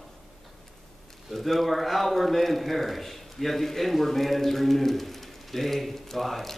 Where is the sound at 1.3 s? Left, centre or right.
Centre.